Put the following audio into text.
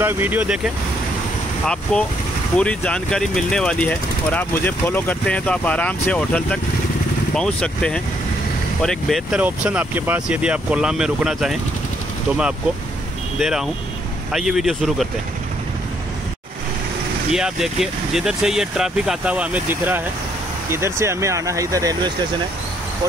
Video देखें, आपको पूरी जानकारी मिलने वाली है और आप मुझे फॉलो करते हैं तो आप आराम से होटल तक पहुंच सकते हैं। और एक बेहतर ऑप्शन आपके पास यदि आप कोल्लम में रुकना चाहें तो मैं आपको दे रहा हूं। आइए वीडियो शुरू करते हैं। ये आप देखिए, जिधर से ये ट्रैफिक आता हुआ हमें दिख रहा है, इधर से हमें आना है। इधर रेलवे स्टेशन है और